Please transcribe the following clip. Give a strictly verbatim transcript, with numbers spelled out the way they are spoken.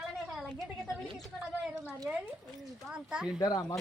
గిట్ట గిట్ట పిలిపించుకున్నా మరి ఏది ఈ బాంత. తింటారా అమ్మ?